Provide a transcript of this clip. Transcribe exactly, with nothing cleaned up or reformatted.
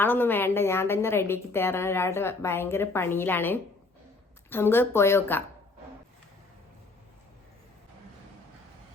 ആളൊന്നും വേണ്ട, ഞാൻ തന്നെ റെഡിയാക്കി തരാൻ ഒരാളുടെ ഭയങ്കര പണിയിലാണ്. നമുക്ക് പോയി നോക്കാം.